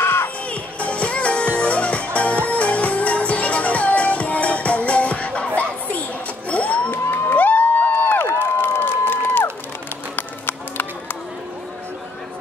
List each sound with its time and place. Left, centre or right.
0.0 s crowd: left
0.5 s music: left
6.5 s a sound: left
6.9 s crowd: left
7.3 s a sound: left
8.4 s crowd: left
10.1 s run: left